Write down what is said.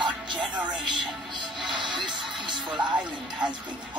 For generations, this peaceful island has been